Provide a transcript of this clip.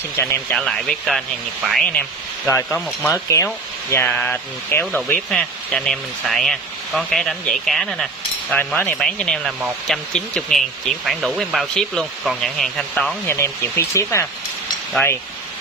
Xin chào anh em trở lại với kênh Hàng Nhật Bãi anh em. Rồi có một mớ kéo và kéo đồ bếp ha, cho anh em mình xài ha. Có cái đánh dãy cá nữa nè. Rồi mớ này bán cho anh em là 190.000, chuyển khoản đủ em bao ship luôn. Còn nhận hàng thanh toán thì anh em chịu phí ship ha. Rồi.